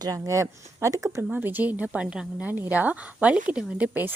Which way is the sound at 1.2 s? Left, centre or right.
Right.